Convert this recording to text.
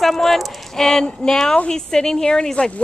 Someone, and now he's sitting here and he's like,